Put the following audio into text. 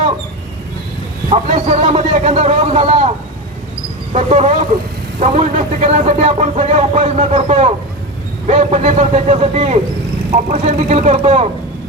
आपल्या शरीरामध्ये एखादा रोग झाला तर तो रोग समूळ नष्ट करण्यासाठी आपण सगळ्या उपाययोजना करतो. वेळ पडली तर त्याच्यासाठी ऑपरेशन देखील करतो.